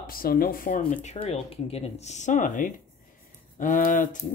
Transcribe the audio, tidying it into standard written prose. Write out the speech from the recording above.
So no foreign material can get inside. To